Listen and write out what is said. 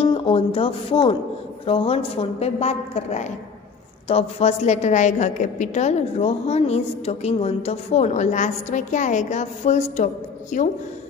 On the phone, Rohan phone पे बात कर रहा है। तो अब फर्स्ट लेटर आएगा capital, Rohan is talking on the phone, और लास्ट में क्या आएगा? Full stop. क्यों?